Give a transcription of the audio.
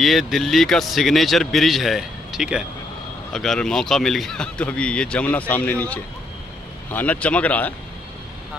ये दिल्ली का signature bridge है, ठीक है। अगर मौका मिल गया तो अभी ये जमुना सामने नीचे, हाँ ना, चमक रहा है।